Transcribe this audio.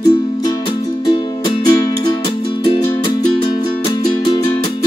(no speech)